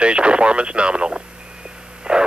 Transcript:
Stage performance nominal.